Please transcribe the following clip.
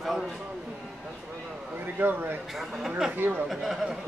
Way to go, Ray. You're a hero, man.